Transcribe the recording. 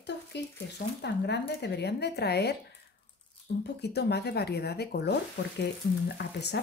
Estos kits que son tan grandes deberían de traer un poquito más de variedad de color, porque a pesar